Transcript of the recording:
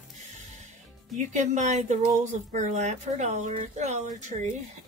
You can buy the rolls of burlap for $1 at the Dollar Tree.